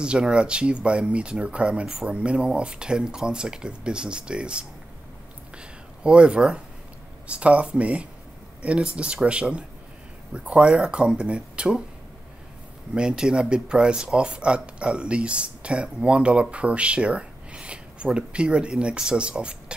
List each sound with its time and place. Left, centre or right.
0.0 s speech: centre
5.6 s a sound: centre
7.2 s speech: centre
12.9 s speech: centre